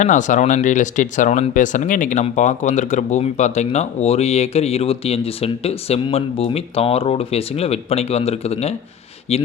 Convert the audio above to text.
நான் Saravanan real estate Saravanan பேசுகிறேங்க. இன்றைக்கி நம்ம பார்க்க வந்திருக்கிற பூமி பார்த்தீங்கன்னா 1 ஏக்கர் 25 சென்ட்டு செம்மண் பூமி, தார் ரோடு ஃபேஸிங்கில் விற்பனைக்கு வந்திருக்குதுங்க. இந்த